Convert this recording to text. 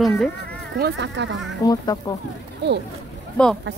그런데? 고맙다 아까잖아. 고맙다고. 오. 뭐? 다시.